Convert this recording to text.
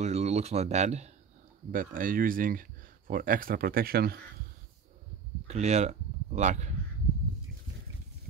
It looks not bad, but I'm using for extra protection clear lac.